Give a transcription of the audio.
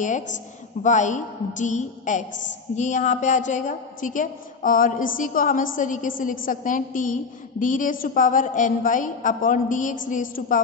X y d x, ये यहाँ पे आ जाएगा, ठीक है। और इसी को हम इस तरीके से लिख सकते हैं t d raise to power n y upon d x raise to power।